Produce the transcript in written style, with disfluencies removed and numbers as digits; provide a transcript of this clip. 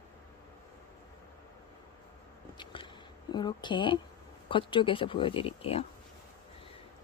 이렇게 겉쪽에서 보여드릴게요.